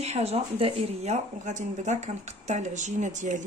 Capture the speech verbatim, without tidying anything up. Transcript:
حاجة دائريه، وغادي نبدا كنقطع العجينة ديالي.